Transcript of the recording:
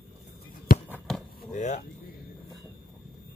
Ya.